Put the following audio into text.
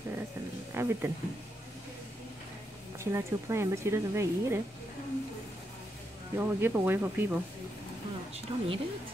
This and everything. She likes to plant, but she doesn't really eat it. She only give away for people. Oh, she don't eat it?